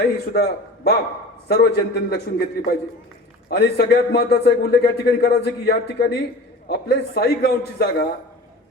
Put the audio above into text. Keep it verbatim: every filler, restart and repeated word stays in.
ही सुद्धा बाब सर्व जनतेने लक्षात घेतली पाहिजे. आणि सगळ्यात महत्वाचा एक उल्लेख या ठिकाणी करायचा की या ठिकाणी आपले साई ग्राउंडची जागा.